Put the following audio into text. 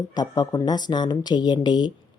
తప్పకుండా స్నానం చెయ్యండి.